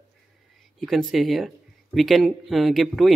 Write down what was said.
You can see here we can give two.